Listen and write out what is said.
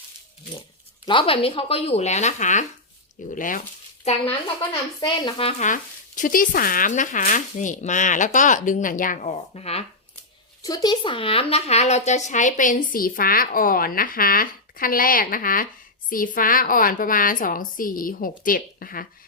เนี่ยล็อกแบบนี้เขาก็อยู่แล้วนะคะ อยู่แล้ว จากนั้นเราก็นำเส้นนะคะชุดที่3นะคะนี่มาแล้วก็ดึงหนังยางออกนะคะ ชุดที่3นะคะ เราจะใช้เป็นสีฟ้าอ่อนนะคะ ขั้นแรกนะคะ สีฟ้าอ่อนประมาณ 2 4 6 7นะคะ